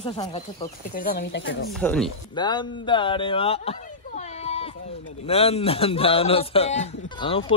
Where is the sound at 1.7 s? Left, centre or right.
Centre.